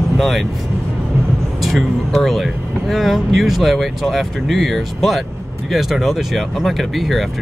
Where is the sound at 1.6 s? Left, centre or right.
Centre.